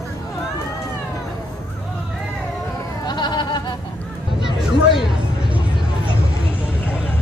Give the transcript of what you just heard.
Train.